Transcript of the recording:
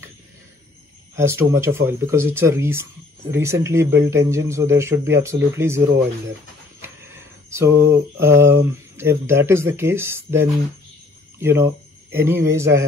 has too much of oil, because it's a recently built engine, so there should be absolutely zero oil there. So if that is the case, then anyways I